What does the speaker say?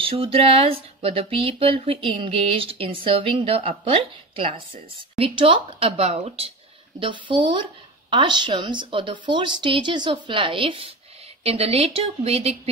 Shudras were the people who engaged in serving the upper classes. We talk about the four ashrams or the four stages of life in the later Vedic